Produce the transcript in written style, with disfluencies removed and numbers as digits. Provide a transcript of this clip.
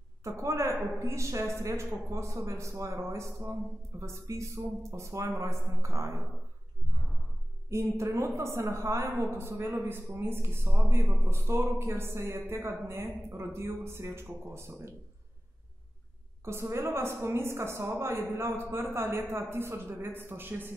Takole opiše Srečko Kosovel svoje rojstvo v spisu o svojem rojstnem kraju. In trenutno se nahajamo v Kosovelovi spominski sobi, v prostoru, kjer se je tega dne rodil Srečko Kosovel. Kosovelova spominska soba je bila odprta leta 1996.